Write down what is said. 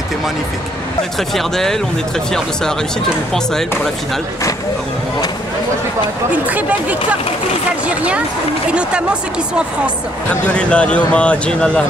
C'était magnifique. On est très fiers d'elle, on est très fiers de sa réussite et on pense à elle pour la finale. Une très belle victoire pour tous les Algériens et notamment ceux qui sont en France. الحمد لله، اليوم جينا.